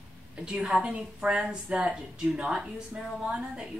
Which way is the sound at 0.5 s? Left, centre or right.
Centre.